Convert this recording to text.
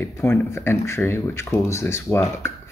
A point of entry which calls this work.